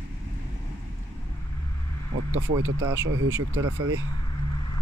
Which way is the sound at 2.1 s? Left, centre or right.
Right.